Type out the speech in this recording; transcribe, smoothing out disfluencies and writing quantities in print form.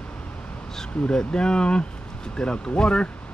Screw that down, get that out the water.